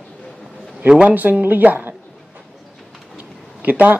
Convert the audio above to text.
Hewan sing liar. Kita